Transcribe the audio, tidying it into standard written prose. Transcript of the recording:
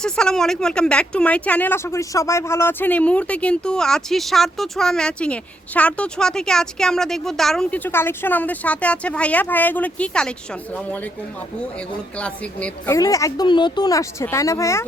আসসালামু আলাইকুম, welcome back to my channel. আশা করি সবাই ভালো আছেন। এই মুহূর্তে কিন্তু আছি সার্থ ছোঁয়া ম্যাচিংয়ে। সার্থ ছোঁয়া থেকে আজকে আমরা দেখব দারুণ কিছু কালেকশন। আমাদের সাথে আছে ভাইয়া। ভাইয়া, এগুলো কি কালেকশন? আসসালামু আলাইকুম আপু, এগুলো ক্লাসিক নেট। এগুলো একদম নতুন আসছে, তাই না ভাইয়া?